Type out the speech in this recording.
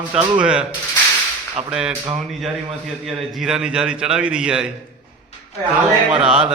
ચાલુ છે. આપણે ઘઉંની જારીમાંથી અત્યારે જીરાની જારી ચડાવી રહ્યા છે. તો અમારા હાલ.